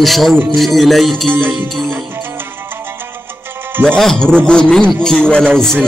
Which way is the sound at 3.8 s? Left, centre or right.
Centre.